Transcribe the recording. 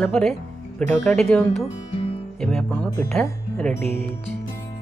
ପରେ ପିଠାକୁ କାଢ଼ି ଦିଅନ୍ତୁ। ଏବେ ଆପଣଙ୍କ ପିଠା ରେଡ଼ି ହେଇଯାଇଛି।